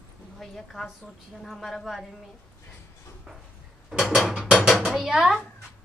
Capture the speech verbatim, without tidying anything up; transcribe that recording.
भैया का सोचियन हमारा बारे में। भैया।